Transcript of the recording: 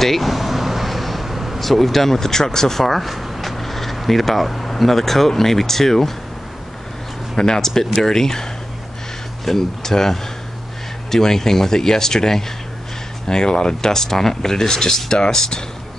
Date. That's what we've done with the truck so far. Need about another coat, maybe two. Right now it's a bit dirty. Didn't do anything with it yesterday. And I got a lot of dust on it, but it is just dust.